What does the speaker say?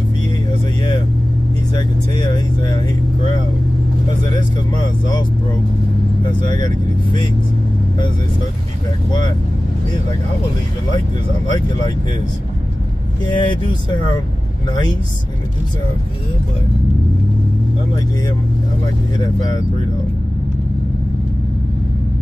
V8? I said, yeah. He said, I could tell. He said, I hate the crowd. I said, that's because my exhaust broke. I said, I got to get it fixed. I said, so it can be back quiet. He's like, I will leave it like this. I like it like this. Yeah, it do sound nice and it do sound good, but I like to hear that 5.3 though.